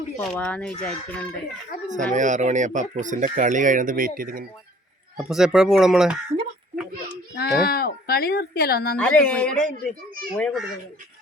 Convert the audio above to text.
പോവാന്ന് വിചാരിക്കുന്നുണ്ട്. സമയം 6 മണി. അപ്പൊ അപ്പൂസിന്റെ കളി കഴിയുന്നത് വെയിറ്റ് ചെയ്ത് ഇങ്ങനെ. അപ്പൂസ് എപ്പോഴാ പോണ നമ്മളെ? കളി നിർത്തിയല്ലോ.